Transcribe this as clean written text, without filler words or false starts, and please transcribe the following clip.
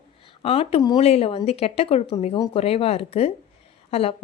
ஆட்டு மூளையில் வந்து கெட்ட கொழுப்பு மிகவும் குறைவாக இருக்குது. அதில்.